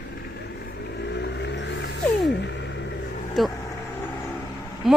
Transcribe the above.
То.